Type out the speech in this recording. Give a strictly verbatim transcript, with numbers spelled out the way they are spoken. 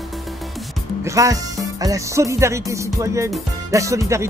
Grâce à la solidarité citoyenne, la solidarité.